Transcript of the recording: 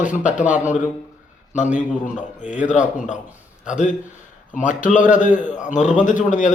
മനുഷ്യനും പെറ്റ നാടിനോടൊരു നന്ദിയും കൂറും ഉണ്ടാവും, ഏതൊരാൾക്കും ഉണ്ടാവും. അത് മറ്റുള്ളവരത് നിർബന്ധിച്ചുകൊണ്ട് നീ അത്.